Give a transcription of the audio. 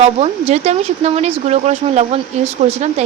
লবণ, যেহেতু আমি শুকনো মরিচ গুঁড়ো করার সময় লবণ ইউজ করেছিলাম, তাই।